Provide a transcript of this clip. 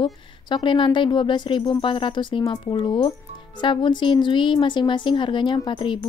Soklin lantai 12.450. Sabun Shinzui masing-masing harganya 4.000.